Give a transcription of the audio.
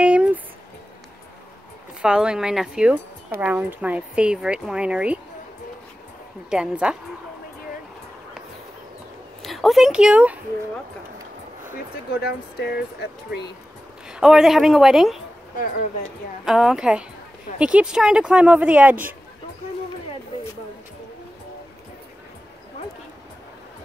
James. Following my nephew around my favorite winery, Denza. Oh, thank you. You're welcome. We have to go downstairs at 3. Oh, are they having a wedding? Or event, yeah. Oh, okay. He keeps trying to climb over the edge. Don't climb over the edge, baby bug. Monkey.